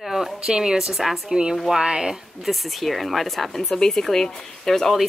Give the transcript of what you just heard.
So Jamie was just asking me why this is here and why this happened. So basically, there was all these